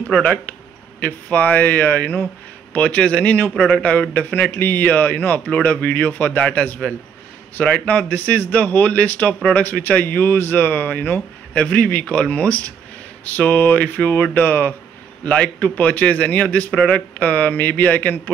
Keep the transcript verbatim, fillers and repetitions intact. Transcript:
Product, if I uh, you know purchase any new product, I would definitely uh, you know upload a video for that as well. So right now this is the whole list of products which I use uh, you know every week almost. So if you would uh, like to purchase any of this product, uh, maybe I can put